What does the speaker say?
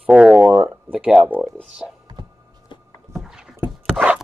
For the Cowboys.